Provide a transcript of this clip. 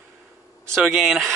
So again,